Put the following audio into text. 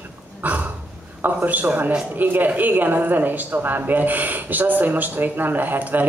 Akkor soha ne. Igen, a zene is tovább él. És azt, hogy most ő itt nem lehet velünk.